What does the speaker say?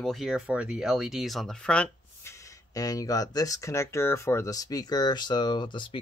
Here for the LEDs on the front, and you got this connector for the speaker, so the speaker.